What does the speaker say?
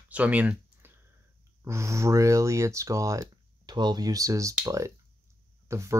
So I mean, really it's got 12 uses, but the